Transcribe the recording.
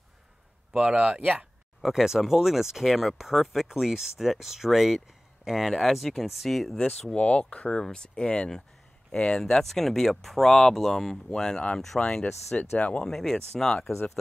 But yeah. Okay, so I'm holding this camera perfectly straight, and as you can see, this wall curves in, and that's going to be a problem when I'm trying to sit down. Well, maybe it's not, because if